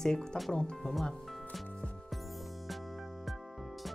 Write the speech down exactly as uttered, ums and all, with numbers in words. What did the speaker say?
Seco, tá pronto. Vamos lá.